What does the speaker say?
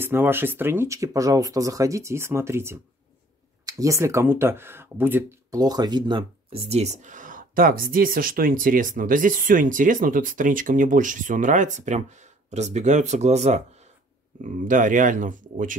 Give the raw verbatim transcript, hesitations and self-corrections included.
На вашей страничке, пожалуйста, заходите и смотрите. Если кому-то будет плохо видно здесь. Так, здесь что интересного? Да здесь все интересно. Вот эта страничка мне больше всего нравится. Прям разбегаются глаза. Да, реально очень.